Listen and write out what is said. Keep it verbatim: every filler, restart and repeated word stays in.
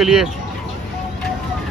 लिए।